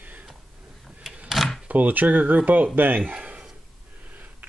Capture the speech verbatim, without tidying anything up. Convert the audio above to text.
Pull the trigger group out, bang.